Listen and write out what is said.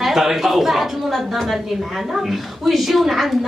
بطريقة أخرى. بعض المنظمة اللي معنا ويجيو عندنا.